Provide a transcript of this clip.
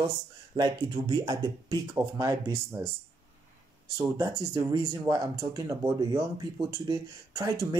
Just like it will be at the peak of my business. So that is the reason why I'm talking about the young people today. Try to make